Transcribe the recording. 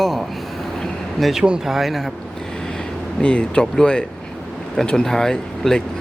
ก็ ในช่วงท้ายนะครับ นี่จบด้วย กันชนท้ายเหล็ก